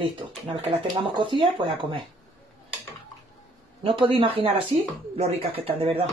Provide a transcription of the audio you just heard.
Listo. Una vez que las tengamos cocidas, pues a comer. No os podéis imaginar así lo ricas que están, de verdad.